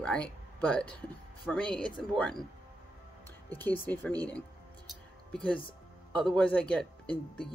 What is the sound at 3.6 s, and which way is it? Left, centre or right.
Speech, centre.